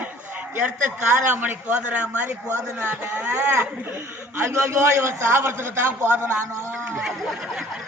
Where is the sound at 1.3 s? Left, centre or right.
Right.